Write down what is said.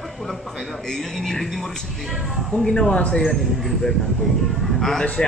Walang pakialam. Eh, yun yung inibig ni Morissette eh. Kung ginawa sa'yo ni Gilbert Antonio, nandun na siya.